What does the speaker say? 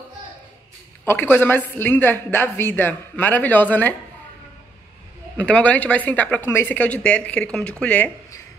Ó que coisa mais linda da vida. Maravilhosa, né? Então agora a gente vai sentar pra comer. Esse aqui é o de Derek, que ele come de colher.